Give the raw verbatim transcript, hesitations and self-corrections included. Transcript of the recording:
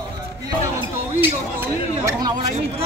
Con tobillo, rodilla. Una bola ahí.